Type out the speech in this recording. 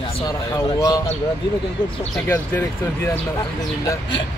صراحة هو ديما كنقول كي قال ال directeur ديالنا الحمد لله.